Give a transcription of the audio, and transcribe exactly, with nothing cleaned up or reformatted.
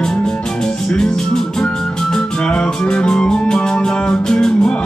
Preciso, cadê numa lágrima?